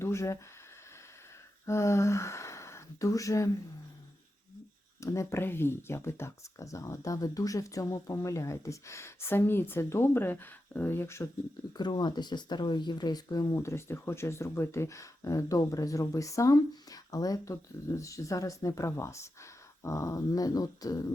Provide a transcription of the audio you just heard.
Дуже, дуже неправі, я би так сказала. Да? Ви дуже в цьому помиляєтесь. Самі це добре, якщо керуватися старою єврейською мудрістю, хочеш зробити добре, зроби сам, але тут зараз не про вас. Не, от,